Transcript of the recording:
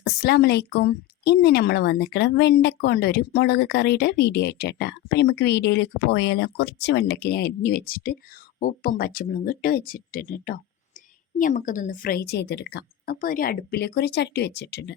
അസ്സലാമു അലൈക്കും. ഇന്ന് നമ്മൾ വന്നിക്കണ വെണ്ടക്ക കൊണ്ടൊരു മുളക് കറിയുടെ വീഡിയോ ആയിട്ടാ. അപ്പം നമുക്ക് വീഡിയോയിലേക്ക് പോയാലോ. കുറച്ച് വെണ്ടയ്ക്ക ഞാൻ അരിഞ്ഞ് വെച്ചിട്ട് ഉപ്പും പച്ചമുളകും ഇട്ട് വെച്ചിട്ടുണ്ട് കേട്ടോ. ഇനി നമുക്കതൊന്ന് ഫ്രൈ ചെയ്തെടുക്കാം. അപ്പോൾ ഒരു അടുപ്പിലേക്ക് ഒരു ചട്ടി വെച്ചിട്ടുണ്ട്.